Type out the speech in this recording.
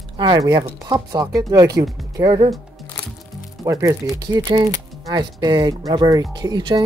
Alright, we have a PopSocket, really cute character. What appears to be a keychain. Nice big rubbery keychain.